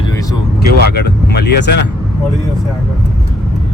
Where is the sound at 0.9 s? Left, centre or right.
Left.